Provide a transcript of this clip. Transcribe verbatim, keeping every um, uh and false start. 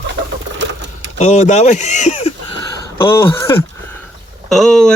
Oh, damay. Oh. Oh.